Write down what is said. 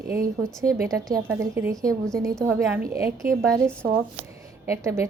এই হচ্ছে বেটারটি আপনাদেরকে দেখে বুঝে নিতে হবে। আমি একেবারে সফট একটা।